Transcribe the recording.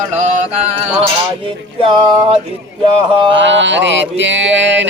ఆదిత్యాదిత్యః. ఆదిత్యేన.